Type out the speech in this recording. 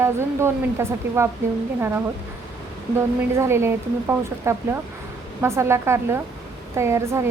अजून 2 मिनटासाठी वाफ देऊन घेणार आहोत. 2 मिनिट झालेले आहे. तुम्ही पाहू शकता आपलं मसाला कारलं तयार झाले.